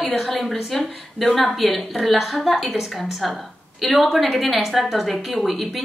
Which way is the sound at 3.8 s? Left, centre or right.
Centre.